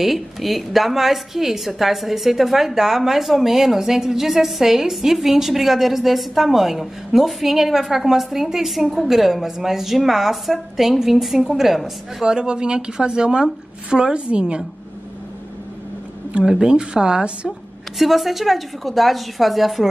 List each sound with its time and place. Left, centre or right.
0.0 s a woman's voice: centre
12.3 s speech: right
16.6 s speech: right
17.9 s a woman's voice: centre